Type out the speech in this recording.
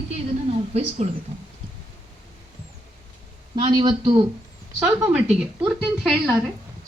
ಇದನ್ನು ನಾವು ಉಪಯೋಗಿಸ್ಕೊಳ್ಬೇಕಾಗುತ್ತೆ. ನಾನಿವತ್ತು ಸ್ವಲ್ಪ ಮಟ್ಟಿಗೆ, ಪೂರ್ತಿ ಅಂತ ಹೇಳಲಾರೆ.